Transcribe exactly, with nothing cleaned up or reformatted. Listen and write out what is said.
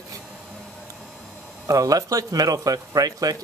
Uh, left click, middle click, right click,